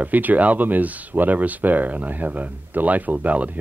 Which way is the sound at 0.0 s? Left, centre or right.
Right.